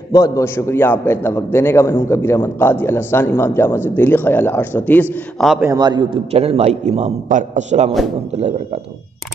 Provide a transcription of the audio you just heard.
बहुत बहुत शुक्रिया आपका इतना वक्त देने का। मैं हूँ कबीर अहमद कादरी अल हसान, इमाम जामा मस्जिद दिल्ली, ख़याल 830। आप हैं हमारे यूट्यूब चैनल माई इमाम पर। अस्सलाम वालेकुम रहमतुल्लाहि व बरकातुहू।